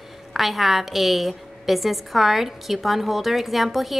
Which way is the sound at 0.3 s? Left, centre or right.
Centre.